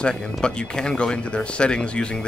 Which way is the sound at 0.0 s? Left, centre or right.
Centre.